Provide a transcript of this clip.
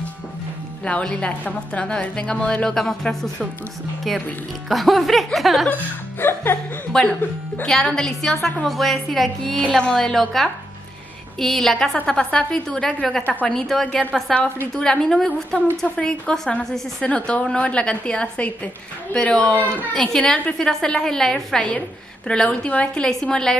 La Oli la está mostrando. A ver, venga modeloca a mostrar su... Qué rico, fresca. Bueno, quedaron deliciosas, como puede decir aquí la modeloca. Y la casa está pasada a fritura, creo que hasta Juanito va a quedar pasado a fritura. A mí no me gusta mucho freír cosas, no sé si se notó o no en la cantidad de aceite. Pero en general prefiero hacerlas en la air fryer. Pero la última vez que la hicimos en la air